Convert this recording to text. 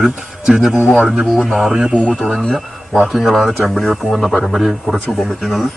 ചീഞ്ഞ പൂവ്, അളിഞ്ഞ പൂവ്, നാറിയ പൂവ് തുടങ്ങിയ വാക്യങ്ങളാണ് ചെമ്പനീർ പൂവ് എന്ന പരമ്പരയെക്കുറിച്ച് ഉപമിക്കുന്നത്.